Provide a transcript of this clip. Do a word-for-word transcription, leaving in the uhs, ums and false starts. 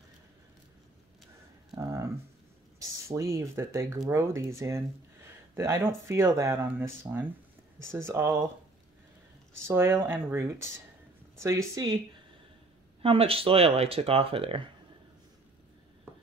um, sleeve that they grow these in. I don't feel that on this one. This is all soil and roots. So you see how much soil I took off of there.